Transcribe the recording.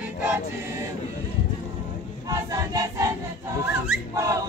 Asante seneta.